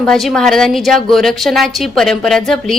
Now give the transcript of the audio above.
संभाजी महाराजांनी ज्या गोरक्षणाची परंपरा जपली.